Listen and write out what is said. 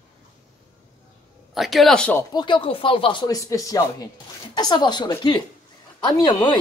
Aqui, olha só, por que eu falo vassoura especial, gente? Essa vassoura aqui, a minha mãe.